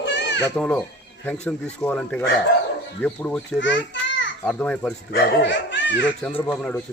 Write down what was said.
గతంలో పెన్షన్ తీసుకోవాలంటే కూడా ఎప్పుడు వచ్చేదో అర్థమయ్యే పరిస్థితి కాదు. ఈరోజు చంద్రబాబు నాయుడు వచ్చి.